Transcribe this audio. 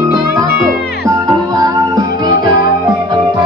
1, 2, 3, 4.